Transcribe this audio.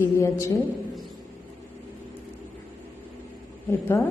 சீவியாச்சு. இப்போ.